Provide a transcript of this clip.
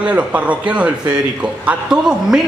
A los parroquianos del Federico, a todos menos.